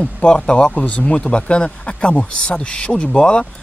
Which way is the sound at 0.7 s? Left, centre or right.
Left.